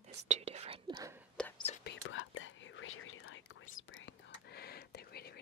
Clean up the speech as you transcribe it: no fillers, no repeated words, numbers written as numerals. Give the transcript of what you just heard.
There's two different types of people out there who really, really like whispering, or they really, really.